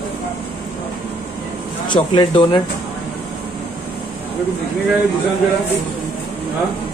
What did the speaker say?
Chocolate donut.